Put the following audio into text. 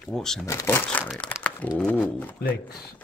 What's in the box, mate? Ooh. Legs.